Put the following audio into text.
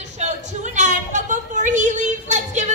The show to an end, but before he leaves, let's give